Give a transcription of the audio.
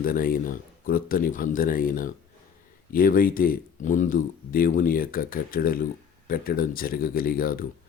అయినా క్రొత్త నిబంధన అయినా ఏవైతే ముందు దేవుని యొక్క కట్టడలు పెట్టడం జరగగలిగాదో.